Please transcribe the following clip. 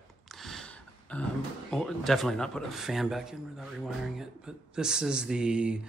Well, definitely not put a fan back in without rewiring it, but this is the